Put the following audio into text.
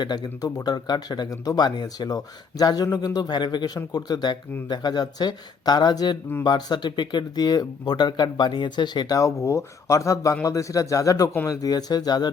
সেটা কিন্তু voter card সেটা কিন্তু বানিয়েছিল, যার জন্য কিন্তু ভেরিফিকেশন করতে দেখা যাচ্ছে তারা যে বার্থ সার্টিফিকেট দিয়ে ভোটার কার্ড বানিয়েছে সেটাও ভুয়ো। অর্থাৎ বাংলাদেশিরা যা যা ডকুমেন্টস দিয়েছে, যা যা